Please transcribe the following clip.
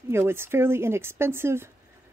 You know, it's fairly inexpensive.